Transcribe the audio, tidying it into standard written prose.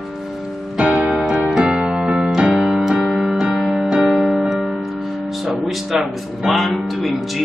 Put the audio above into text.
So we start with 1, 2 in G.